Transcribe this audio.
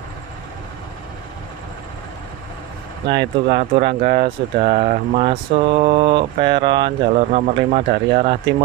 Nah, itu KA Turangga sudah masuk peron jalur nomor 5 dari arah timur.